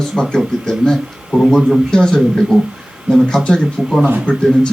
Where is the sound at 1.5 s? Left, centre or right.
Centre.